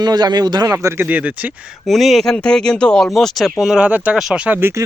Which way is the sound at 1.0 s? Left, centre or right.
Centre.